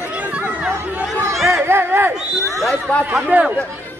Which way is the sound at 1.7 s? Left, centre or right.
Right.